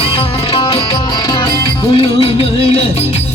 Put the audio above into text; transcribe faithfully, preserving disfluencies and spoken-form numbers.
Bu yıl böyle.